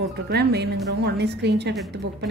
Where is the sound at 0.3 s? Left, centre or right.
Right.